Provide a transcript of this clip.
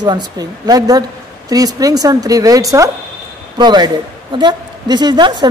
One spring. Like that, 3 springs and 3 weights are provided. Okay, this is the